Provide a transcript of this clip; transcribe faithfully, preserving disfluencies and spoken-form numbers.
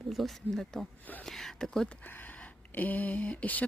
Зовсім не то. Так от, і ще.